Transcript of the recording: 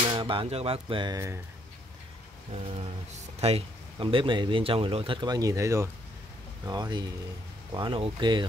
Bán cho các bác về thay con bếp này, bên trong thì nội thất các bác nhìn thấy rồi. Đó thì quá là ok rồi.